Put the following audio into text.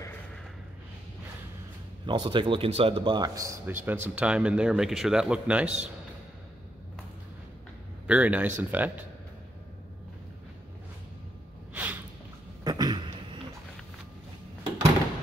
And also take a look inside the box. They spent some time in there making sure that looked nice. Very nice, in fact.